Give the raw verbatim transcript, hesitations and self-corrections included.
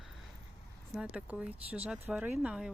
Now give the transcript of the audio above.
Знаєте, коли чужа тварина, і